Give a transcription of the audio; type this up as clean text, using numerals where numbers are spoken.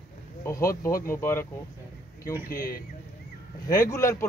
बहुत बहुत मुबारक हो, क्योंकि रेगुलर।